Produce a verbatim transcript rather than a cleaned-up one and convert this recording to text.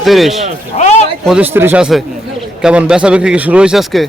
তিরিশ, পঁচিশ তিরিশ আছে। কেমন বেচা বিক্রি কি শুরু হয়েছে আজকে?